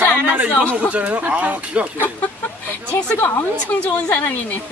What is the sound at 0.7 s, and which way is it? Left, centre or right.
Speech, right.